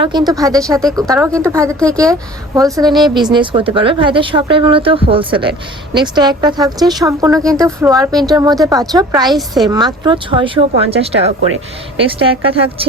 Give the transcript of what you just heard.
তারাও কিন্তু ভাইদের থেকে হোলসেলে নিয়ে বিজনেস করতে পারবে। ভাইদের সবটাই মূলত হোলসেলের। নেক্সট একটা থাকছে সম্পূর্ণ কিন্তু ফ্লোয়ার প্রিন্টের মধ্যে পাচ্ছ, প্রাইস সেম মাত্র 650 টাকা করে। নেক্সট একটা থাকছে।